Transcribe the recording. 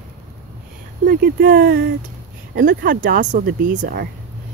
Look at that. And look how docile the bees are.